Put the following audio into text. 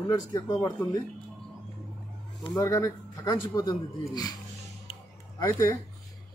బుల్లెట్స్కి ఎక్కువ పడుతుంది, తొందరగానే తకంచిపోతుంది ఇది. అయితే.